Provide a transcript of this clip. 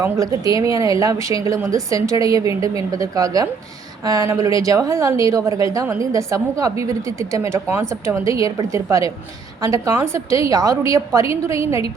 அவங்களுக்கு தேவையான எல்லா விஷயங்களும் வந்து சென்றடைய வேண்டும் என்பதற்காக நம்மளுடைய ஜவஹர்லால் நேரு அவர்கள் தான் வந்து இந்த சமூக அபிவிருத்தி திட்டம் என்ற கான்செப்டை வந்து ஏற்படுத்தியிருப்பார். அந்த கான்செப்ட் யாருடைய பரிந்துரையின் அடிப்படையில்?